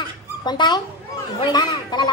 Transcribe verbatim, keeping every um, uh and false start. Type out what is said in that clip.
कोणता आहे? बुलढाणा. चला.